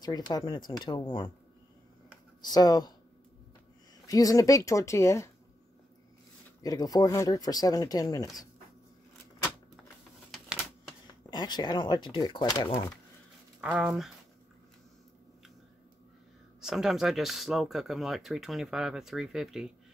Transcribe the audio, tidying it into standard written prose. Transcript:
3 to 5 minutes until warm. So, if you're using a big tortilla, you got to go 400 for 7 to 10 minutes. Actually, I don't like to do it quite that long. Sometimes I just slow cook them like 325 or 350.